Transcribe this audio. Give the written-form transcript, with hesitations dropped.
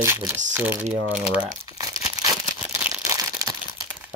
With a Sylveon wrap.